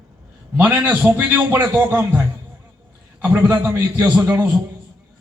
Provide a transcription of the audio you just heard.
મને એને સોંપી દેવું પડે તો કામ થાય. આપણે બધા તમે ઇતિહાસો જાણો છો.